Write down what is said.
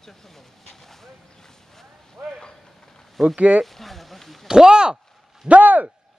Ok. 3, 2.